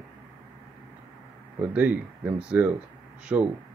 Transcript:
For they themselves show